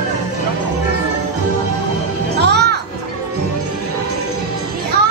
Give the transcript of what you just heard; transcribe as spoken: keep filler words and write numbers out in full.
โอ้